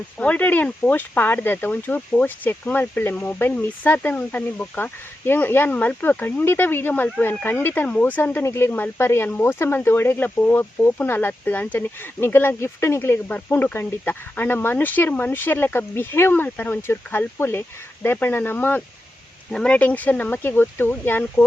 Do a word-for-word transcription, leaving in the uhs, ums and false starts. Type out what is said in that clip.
Already ಯಾನ್ post ಪಾಡ್ದೆ ಒಂಚೂರು post check ಮಲ್ಪುಲೆ. ಮೊಬೈಲ್ ಮಿಸ್ ಆತನ ಪನ್ನಿ ಬೊಕ್ಕ ಯಾನ್ ಮಲ್ಪುವೆ, ಖಂಡಿತ ವೀಡಿಯೋ ಮಲ್ಪುವೆ. ಯಾನ್ ಖಂಡಿತ ಮೋಸ ಅಂತೂ ನಿಗ್ಲೆಗ್ ಮಲ್ಪರೆ, ಯಾನ್ ಮೋಸ ಮಲ್ತ್ ಒಡೆಗ್ಲ ಪೋ ಪೋಪುನಲತ್ತು. ಅಂಚನೆ ನಿಗಲ ಗಿಫ್ಟ್ ನಿಗ್ಲೆಗ್ ಬರ್ಪುಂಡು ಖಂಡಿತ. ಆಂಡ ಮನುಷ್ಯರು ಮನುಷ್ಯರ್ ಲೆಕ್ಕ ಬಿಹೇವ್ ಮಲ್ಪರ ಒಂಚೂರು ಕಲ್ಪುಲೆ. ದಾಯೆ ಪಂಡ ನಮ್ಮ ನಮ್ಮನ ಟೆನ್ಷನ್ ನಮಕ್ಕೆ ಗೊತ್ತು. ಯಾನ್.